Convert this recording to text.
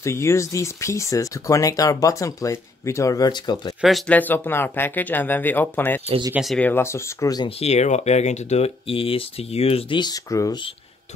To use these pieces to connect our bottom plate with our vertical plate. First, let's open our package, and when we open it, as you can see, we have lots of screws in here. What we are going to do is to use these screws to